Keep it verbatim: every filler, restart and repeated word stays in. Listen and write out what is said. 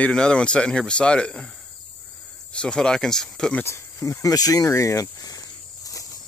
Need another one sitting here beside it so that I can put my machinery in.